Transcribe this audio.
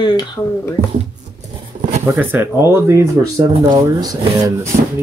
Hungry. Like I said, all of these were $7.70.